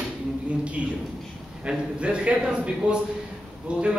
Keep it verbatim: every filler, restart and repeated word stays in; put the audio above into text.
in, in Kyiv. And that happens because Volodymyr.